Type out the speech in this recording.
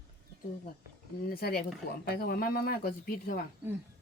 ตัวแบบแสดงเพิ่นขวมไปเขาว่ามามามาก่อนสิพิษเขาว่า